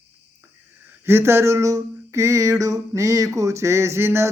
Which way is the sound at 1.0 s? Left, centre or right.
Right.